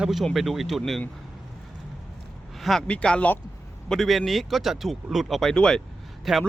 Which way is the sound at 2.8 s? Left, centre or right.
Centre.